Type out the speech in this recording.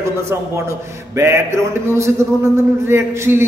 സംഭവമാണ്. Background music എന്ന് പറഞ്ഞാൽ ഒരു രക്ഷയില്ല.